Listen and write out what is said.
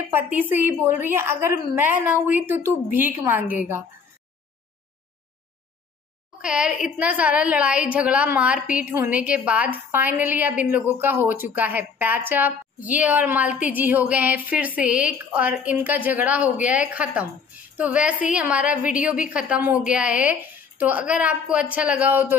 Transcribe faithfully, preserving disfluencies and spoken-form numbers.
पति से ही बोल रही है अगर मैं ना हुई तो तू भीख मांगेगा। खैर इतना सारा लड़ाई झगड़ा मारपीट होने के बाद फाइनली अब इन लोगों का हो चुका है पैचअप। ये और मालती जी हो गए हैं फिर से एक और इनका झगड़ा हो गया है ख़त्म। तो वैसे ही हमारा वीडियो भी ख़त्म हो गया है। तो अगर आपको अच्छा लगा हो तो।